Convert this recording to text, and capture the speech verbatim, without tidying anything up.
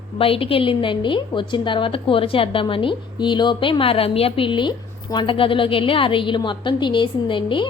బయటికి వెళ్ళిందండి. వచ్చిన తర్వాత కూర చేద్దామని. ఈలోపే మా రమ్య పిల్లి వంటగదిలోకి వెళ్ళి ఆ రొయ్యలు మొత్తం తినేసిందండి.